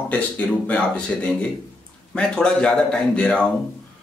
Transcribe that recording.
Test के रूप में आप इसे देंगे। मैं थोड़ा ज़्यादा टाइम दे रहा हूँ।